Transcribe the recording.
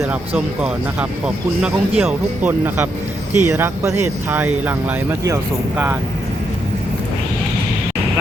รับชมก่อนนะครับ ขอบคุณนักท่องเที่ยวทุกคนนะครับ ที่รักประเทศไทยหลั่งไหลมาเที่ยวสงกรานต์